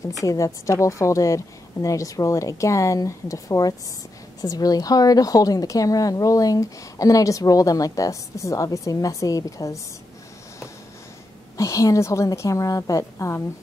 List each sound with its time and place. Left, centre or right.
0.2 s a woman's voice: left
11.5 s a woman's voice: left